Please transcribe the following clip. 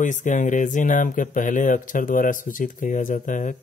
इसके अंग्रेजी नाम के पहले अक्षर द्वारा सूचित किया जाता है।